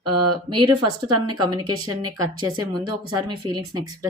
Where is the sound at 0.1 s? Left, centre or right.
Centre.